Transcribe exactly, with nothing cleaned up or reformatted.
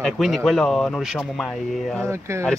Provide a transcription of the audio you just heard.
E quindi quello non riusciamo mai a, Anche a.